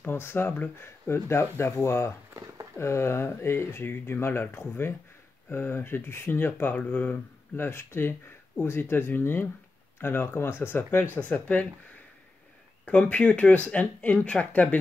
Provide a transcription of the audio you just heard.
Indispensable d'avoir. Et j'ai eu du mal à le trouver. J'ai dû finir par l'acheter aux États-Unis. Alors, comment ça s'appelle? Ça s'appelle Computers and Intractability.